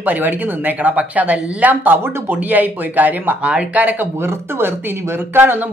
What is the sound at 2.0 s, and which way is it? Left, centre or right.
Speech, right.